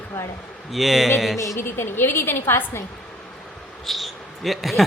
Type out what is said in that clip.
શીખવાડે. ધીમે ધીમે, એવી રીતે નહીં, એવી રીતે નહીં, ફાસ્ટ નહીં.